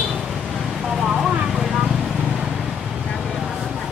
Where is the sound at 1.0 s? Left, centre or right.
Centre.